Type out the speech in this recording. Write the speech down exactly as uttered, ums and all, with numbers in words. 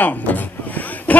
Down.